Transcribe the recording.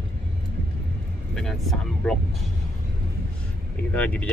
Dengan sunblock. Kita lagi di